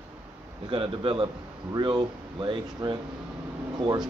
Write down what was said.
It's gonna develop real leg strength, core.